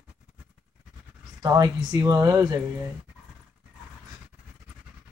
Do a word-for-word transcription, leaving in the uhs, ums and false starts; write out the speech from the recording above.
It's not like you see one of those every day.